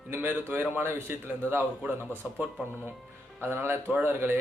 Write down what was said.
இந்தமாரி துயரமான விஷயத்துல இருந்து தான் அவர் கூட நம்ம சப்போர்ட் பண்ணணும். அதனால் தோழர்களே,